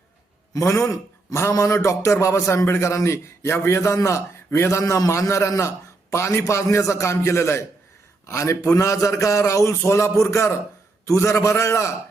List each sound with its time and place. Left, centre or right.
0.5 s a man's voice: left